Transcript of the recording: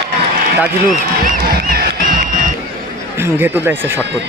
তাজিনুর ঘেটুদা এসে শট করতে।